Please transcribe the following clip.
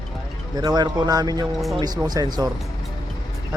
Nirewire po namin yung mismong sensor.